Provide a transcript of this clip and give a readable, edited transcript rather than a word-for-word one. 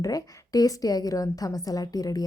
ಟೇಸ್ಟಿಯಾಗಿರುವಂಥ masala tea ready.